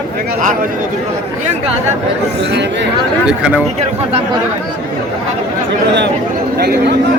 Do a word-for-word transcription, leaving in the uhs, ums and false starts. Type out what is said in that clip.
এখানেও।